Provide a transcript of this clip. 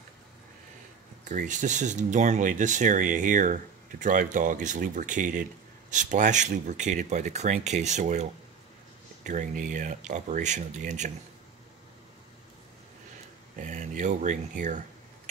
Grease. This is normally, this area here, the drive dog is lubricated, splash lubricated by the crankcase oil during the operation of the engine. And the O-ring here.